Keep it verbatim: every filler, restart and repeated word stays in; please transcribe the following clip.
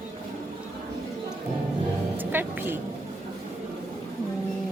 책갈피.